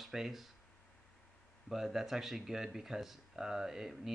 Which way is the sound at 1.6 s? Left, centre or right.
Centre.